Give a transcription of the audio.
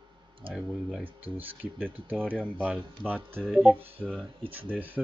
I would like to skip the tutorial, but if it's the